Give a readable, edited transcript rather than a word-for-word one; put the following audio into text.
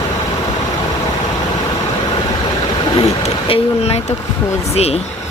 এই উন্নয় তো খুঁজি।